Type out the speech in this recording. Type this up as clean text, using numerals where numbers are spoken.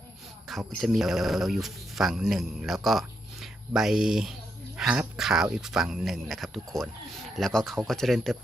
เขาก็จะมีอยู่ฝั่งหนึ่ง แล้วก็ ใบ ฮาร์ปขาวอีกฝั่งหนึ่งนะครับทุกคน แล้วก็เขาก็เจริญเติบ